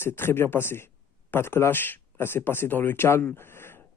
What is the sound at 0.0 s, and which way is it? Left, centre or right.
Speech, left.